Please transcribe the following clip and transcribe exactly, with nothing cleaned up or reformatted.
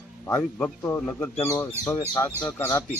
ભાવિક ભક્તો, નગરજનો સૌએ સાથ સહકાર આપી.